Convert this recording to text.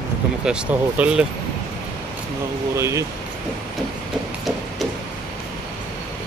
کوم ښایسته هوټل دی، دا وګورئ جي.